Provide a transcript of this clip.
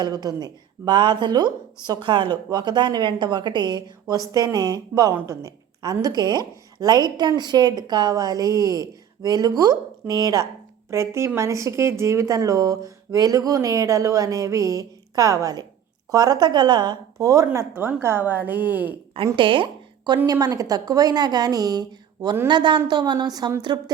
కలుగుతుంది. బాధలు సుఖాలు ఒకదాని వెంట ఒకటి వస్తేనే బాగుంటుంది. అందుకే light and shade కావాలి. వెలుగు నీడ. ప్రతి మనిషికి జీవితంలో వెలుగు నీడలు అనేవి కావాలి. కొరత గల పూర్ణత్వం కావాలి. అంటే కొన్ని మనకి తక్కువైనా కానీ ఉన్నదాంతో మనం సంతృప్తి.